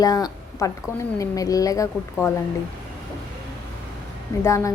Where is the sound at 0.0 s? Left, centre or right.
Centre.